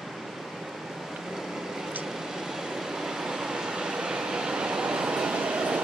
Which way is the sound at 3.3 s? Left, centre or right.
Centre.